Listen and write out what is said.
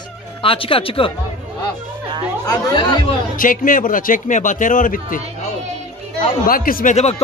Açık açık o. Çekmeye burada çekmeye batarya var bitti. Bak kısmete bak.